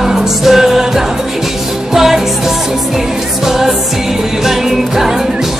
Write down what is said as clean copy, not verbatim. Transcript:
Amsterdam. Ich weiß, dass uns nichts passieren kann.